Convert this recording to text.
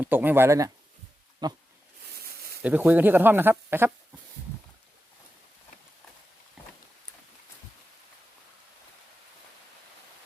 ตกไม่ไหวแล้วเนี่ย เนาะ เดี๋ยวไปคุยกันที่กระท่อมนะครับ ไปครับ